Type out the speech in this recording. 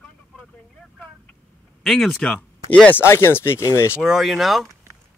Engelska! Yes, I can speak English. Where are you now?